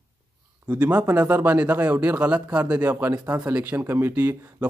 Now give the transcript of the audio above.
نو د ما په نظر باندې دغه یو ډیر غلط کار دی د افغانستان سلیکشن کمیټي له.